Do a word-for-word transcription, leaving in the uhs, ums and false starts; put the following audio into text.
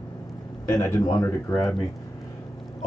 And I didn't want her to grab me.